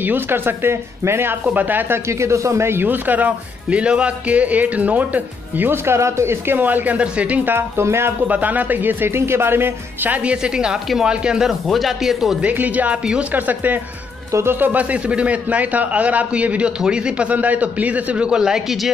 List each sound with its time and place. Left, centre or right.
0.0 s speech: right
2.0 s a man's voice: right
5.9 s a man's voice: right
7.5 s speech: right
8.3 s a man's voice: right
10.3 s speech: centre
12.4 s a man's voice: right
13.3 s a man's voice: right; by 18.9 s centre